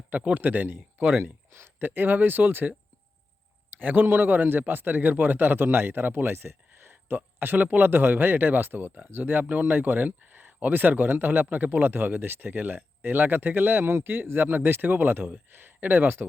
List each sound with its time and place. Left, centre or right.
0.1 s a man's voice: right
0.4 s speech: right
1.2 s speech: right
1.8 s speech: right
3.8 s a man's voice: right
7.3 s speech: right